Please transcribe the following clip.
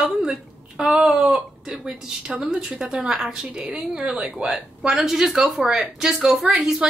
Tell them the... Oh, wait, did she tell them the truth that they're not actually dating or like what? Why don't you just go for it? Just go for it. He's playing.